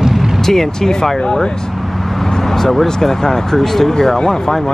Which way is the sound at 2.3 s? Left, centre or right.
Centre.